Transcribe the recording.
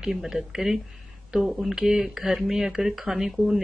की मदद करें। तो उनके घर में अगर खाने को।